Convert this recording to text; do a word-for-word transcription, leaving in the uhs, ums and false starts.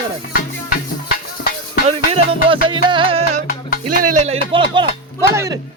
ஒரு வீரமம் ஓசையில. இல்ல இல்ல இல்ல இல்ல, இரு, போலாம் போலாம் போலாம், இரு.